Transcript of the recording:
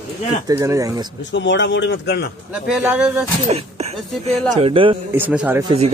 कितने जने जाएंगे इसमें? इसको मोड़ा मोड़ी मत करना। छोड़ो, इसमें सारे फिजिकल।